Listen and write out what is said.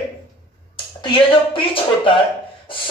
तो ये जो पिच होता है।